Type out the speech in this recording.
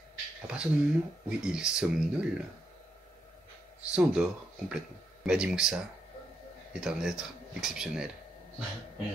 À partir du moment où il somnole, s'endort complètement. Madi Moussa est un être exceptionnel.